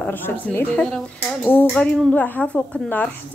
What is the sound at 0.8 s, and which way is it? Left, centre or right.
Speech, centre.